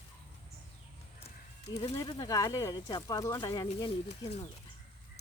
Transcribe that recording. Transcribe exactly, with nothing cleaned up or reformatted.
ഇരുന്നിരുന്ന് കാല് കഴിച്ചു. അപ്പോൾ അതുകൊണ്ടാണ് ഞാനിങ്ങനെ ഇരിക്കുന്നത്.